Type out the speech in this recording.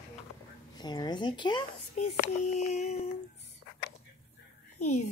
There is a Gatsby Sands. He's